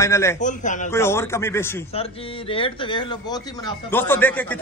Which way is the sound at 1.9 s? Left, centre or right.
Left.